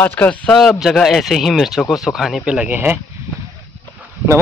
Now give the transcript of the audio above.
आजकल सब जगह ऐसे ही मिर्चों को सुखाने पे लगे हैं।